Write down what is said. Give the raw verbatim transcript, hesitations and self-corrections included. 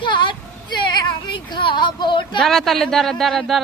খাচ্ছে, আমি খাবো। দাঁড়া তাহলে, দাঁড়া দাঁড়া দাঁড়া।